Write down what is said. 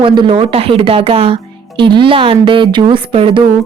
ಒಂದು ಲೋಟ ಹಿಡಿದಾಗ ಇಲ್ಲ ಅಂದೆ ಜ್ಯೂಸ್ ಪಡೆದು.